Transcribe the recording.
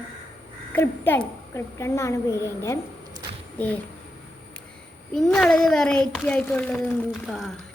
Krypton എന്നാണ് പേര് അതിന്റെ. പിന്നുള്ളത് വെറൈറ്റി ആയിട്ടുള്ളത് എന്തുട്ടാ?